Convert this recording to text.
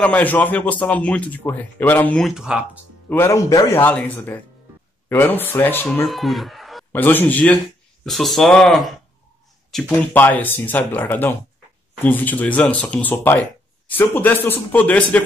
Era mais jovem, eu gostava muito de correr. Eu era muito rápido. Eu era um Barry Allen, Isabelle. Eu era um Flash, um Mercúrio. Mas hoje em dia, eu sou só tipo um pai, assim, sabe? Largadão. Com 22 anos, só que eu não sou pai. Se eu pudesse ter um superpoder, seria